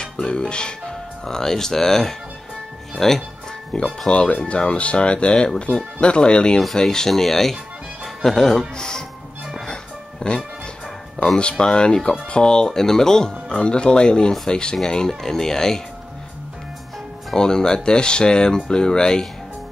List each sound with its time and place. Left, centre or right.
0.0 s speech: left
4.1 s speech: left
6.6 s speech: centre
10.2 s speech: left
13.6 s speech: left
17.4 s speech: centre